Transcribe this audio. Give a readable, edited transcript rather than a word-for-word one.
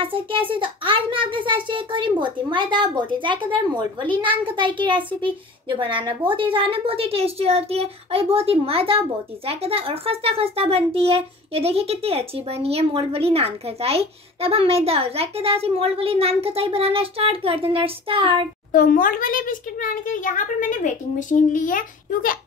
कैसे? तो आज मैं आपके साथ शेयर कर रही हूँ बहुत ही मज़ेदार, बहुत ही ज़ायकेदार मोल्ड वाली नान खताई की रेसिपी, जो बनाना बहुत ही आसान है, बहुत ही टेस्टी होती है और ये बहुत ही मज़ेदार, बहुत ही ज़ायकेदार और खस्ता खस्ता बनती है। ये देखिए कितनी अच्छी बनी है मोल्ड वाली नान खताई। तब हम मज़ेदार और ज़ायकेदार सी मोल्ड वाली नान खताई बनाना स्टार्ट करते हैं। Let's start. तो मोल्ड वाले बिस्किट बनाने के लिए यहाँ पर मैंने वेटिंग मशीन ली है, क्योंकि